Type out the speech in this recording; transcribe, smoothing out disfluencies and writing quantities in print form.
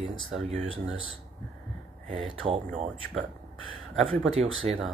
They're using is top notch, but everybody will say that.